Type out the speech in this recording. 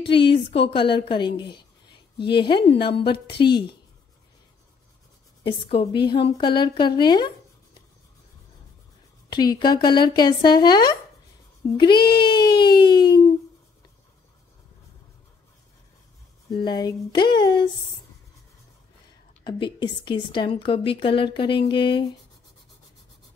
Trees को colour करेंगे। ये है नंबर 3, इसको भी हम कलर कर रहे हैं। ट्री का कलर कैसा है? Green, like this. अभी इसकी स्टेम को भी कलर करेंगे।